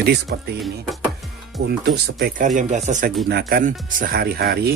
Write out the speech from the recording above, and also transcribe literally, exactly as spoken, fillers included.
Jadi seperti ini untuk speaker yang biasa saya gunakan sehari-hari.